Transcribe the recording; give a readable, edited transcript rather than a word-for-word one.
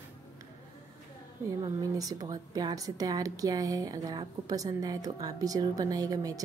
मेरी मम्मी ने इसे बहुत प्यार से तैयार किया है। अगर आपको पसंद आए तो आप भी ज़रूर बनाइएगा। मैं।